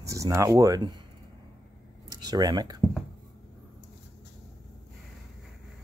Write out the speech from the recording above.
This is not wood, ceramic.